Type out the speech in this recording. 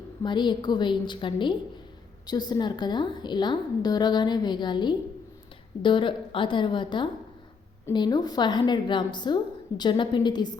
మరీ ఎక్కువ వేయించకండి. చూస్తున్నారు కదా, ఇలా దోరగానే వేగాలి. ఆ తర్వాత నేను 500 గ్రామ్స్ జొన్న పిండి తీసుకున్నాను.